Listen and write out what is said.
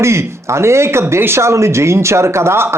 అనేక దేశాలను జయించారు కదా.